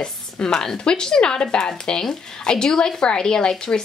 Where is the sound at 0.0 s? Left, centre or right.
Left.